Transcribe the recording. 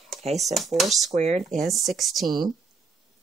Okay, so 4 squared is 16.